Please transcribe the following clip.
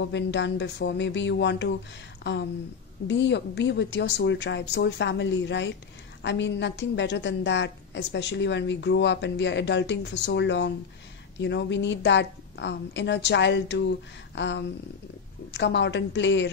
Been done before. Maybe you want to be with your soul tribe, soul family, right? I mean, nothing better than that, especially when we grow up and we are adulting for so long. You know, we need that inner child to come out and play.